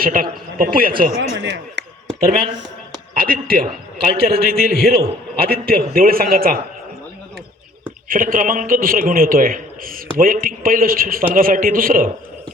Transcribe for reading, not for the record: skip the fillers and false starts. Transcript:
षटक पप्पू याचं. दरम्यान आदित्य, कालच्या रजनीतील हिरो आदित्य देवळे संघाचा षटक क्रमांक दुसरं घेऊन येतोय. वैयक्तिक पहिलं, संघासाठी दुसरं.